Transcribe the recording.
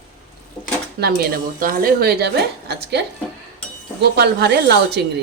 নামিয়ে নেব, তাহলেই হয়ে যাবে আজকের গোপাল ভাঁড়ের লাউ চিংড়ি।